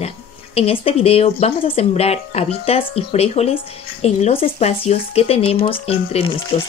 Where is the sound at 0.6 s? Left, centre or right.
Left.